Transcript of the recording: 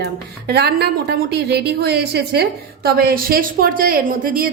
রান্না মোটামুটি রেডি হয়ে এসেছে, তবে শেষ পর্যায়ে এর মধ্যে দিয়ে